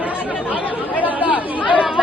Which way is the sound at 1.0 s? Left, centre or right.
Right.